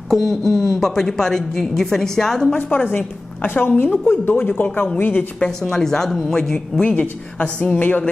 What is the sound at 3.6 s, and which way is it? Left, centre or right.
A woman's voice, left.